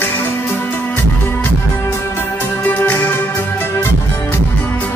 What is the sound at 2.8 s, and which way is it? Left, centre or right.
Music, left.